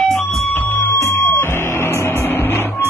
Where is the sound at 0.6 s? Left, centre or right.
Left.